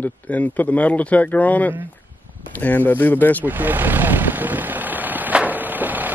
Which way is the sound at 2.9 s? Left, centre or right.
Left.